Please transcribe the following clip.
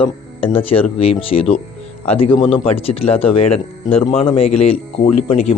എന്ന് ചേർക്കുകയും ചെയ്തു. അധികമൊന്നും പഠിച്ചിട്ടില്ലാത്ത വേടൻ നിർമ്മാണ മേഖലയിൽ കൂലിപ്പണിക്ക്.